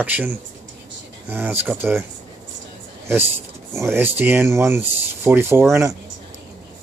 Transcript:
It's got the SDN 144 in it.